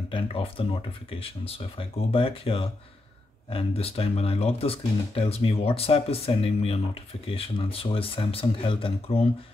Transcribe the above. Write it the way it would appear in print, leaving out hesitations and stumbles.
Content of the notification. So if I go back here, and this time when I lock the screen, it tells me WhatsApp is sending me a notification, and so is Samsung Health and Chrome.